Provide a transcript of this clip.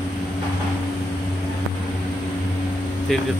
Teve.